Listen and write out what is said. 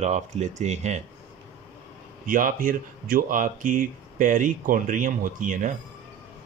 Graft लेते हैं। या फिर जो आपकी पेरिकॉन्ड्रियम होती है ना।